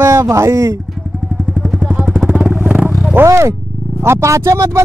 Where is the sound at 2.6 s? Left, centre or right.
Centre.